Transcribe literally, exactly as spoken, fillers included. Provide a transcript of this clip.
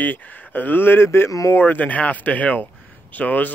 A little bit more than half the hill. So it was